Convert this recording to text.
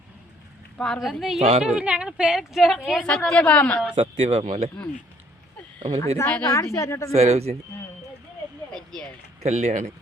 പാർവതി. സത്യഭാമ. സത്യഭാമ അല്ലേ? അമ്മയുടെ പേര് സരോജിനി. കല്യാണി.